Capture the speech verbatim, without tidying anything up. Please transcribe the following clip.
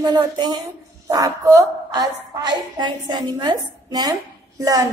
होते हैं। तो आपको आज five pets animals name learn.